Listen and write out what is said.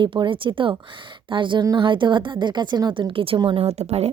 পড়েছি তো তার জন্য হয়তো বা তাদের কাছে নতুন কিছু মনে হতে পারে।